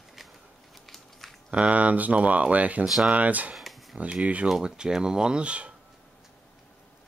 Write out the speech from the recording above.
And there's no artwork inside, as usual with German ones.